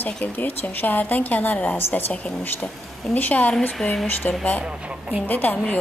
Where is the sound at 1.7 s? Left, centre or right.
Left.